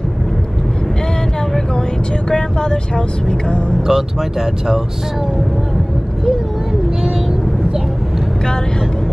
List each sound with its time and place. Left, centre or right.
2.2 s vehicle: centre
3.3 s speech: left
3.8 s speech: centre